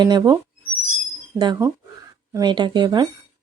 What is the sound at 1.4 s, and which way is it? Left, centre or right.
Speech, centre.